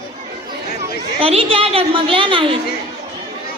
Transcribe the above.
तरी त्या डगमगल्या नाहीत.